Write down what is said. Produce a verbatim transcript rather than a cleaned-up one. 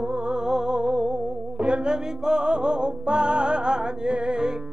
Y el de mi compañero.